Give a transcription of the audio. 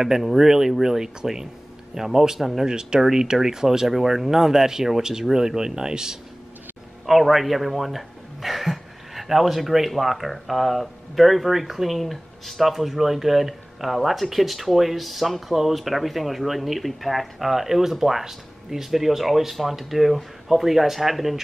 Have been really, really clean. You know, most of them, they're just dirty, dirty clothes everywhere. None of that here, which is really, really nice. Alrighty, everyone. That was a great locker. Very, very clean. Stuff was really good. Lots of kids' toys, some clothes, but everything was really neatly packed. It was a blast. These videos are always fun to do. Hopefully you guys have been enjoying.